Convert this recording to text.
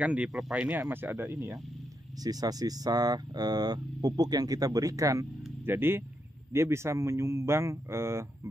Kan di pelepah ini masih ada ini ya, sisa-sisa pupuk yang kita berikan. Jadi dia bisa menyumbang.